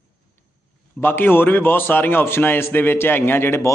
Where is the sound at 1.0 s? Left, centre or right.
Left.